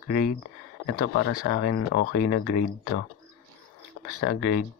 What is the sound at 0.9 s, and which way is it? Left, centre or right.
Speech, left.